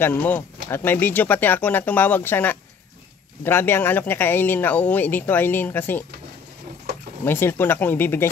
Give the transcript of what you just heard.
Mo. At may video pati ako na tumawag siya na grabe ang alok niya kay Eileen na uuwi dito, Eileen, kasi may cellphone akong ibibigay.